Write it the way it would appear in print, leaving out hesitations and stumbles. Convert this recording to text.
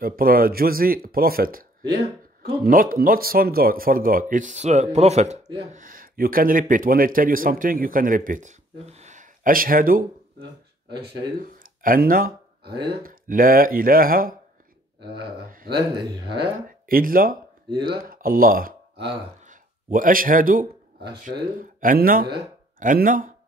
Jesus prophet. Yeah. Come. Not son God for God. It's prophet. You can repeat. When I tell you something, you can repeat. أشهد أشهد أن أن لا إله لا إله إلا إلا الله الله. وأشهد أشهد أن أن.